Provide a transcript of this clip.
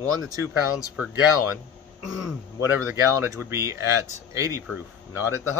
1 to 2 pounds per gallon, whatever the gallonage would be at 80 proof, not at the